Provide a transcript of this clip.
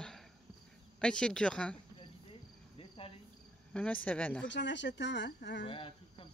Ouais, c'est dur, hein. Voilà, Savannah. Il faut que j'en achète un. Hein. Ouais, un truc comme